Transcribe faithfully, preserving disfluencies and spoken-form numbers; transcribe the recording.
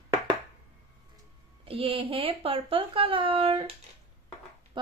ये है purple colour.